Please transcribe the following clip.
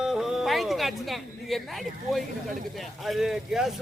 பயந்து காய்ச்சி தான். இது என்னடி போய்கிட்டு கிடக்குது? அது கேஸ்.